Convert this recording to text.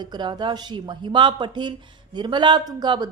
Shri Mahima Patel, Nirmala Tungabhadra.